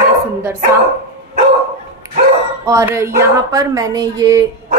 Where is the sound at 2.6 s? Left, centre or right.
Centre.